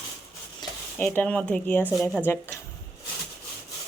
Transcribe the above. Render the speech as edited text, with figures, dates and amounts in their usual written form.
এটার মধ্যে কি আছে দেখা যাক।